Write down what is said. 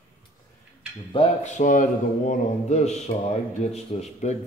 The back side of the one on this side gets this big